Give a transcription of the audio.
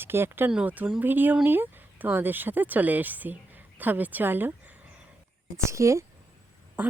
আজকে একটা নতুন ভিডিও নিয়ে তোমাদের সাথে চলে এসেছি। তবে চলো, আজকে।